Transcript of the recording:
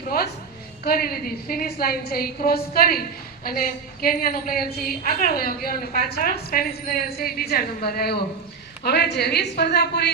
Cross કરી લીધી. Finish line છે એ ક્રોસ કરી અને કેન્યાનો પ્લેયર છે એ આગળ વયો ગયો અને પાછળ સ્પેનિશ પ્લેયર છે એ બીજા નંબરે આવ્યો. હવે જેવી સ્પર્ધા પૂરી.